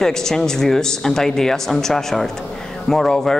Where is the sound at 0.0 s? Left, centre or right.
Centre.